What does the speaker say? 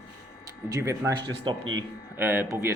19 stopni powietrza.